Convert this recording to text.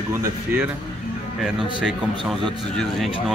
Segunda-feira, não sei como são os outros dias, a gente não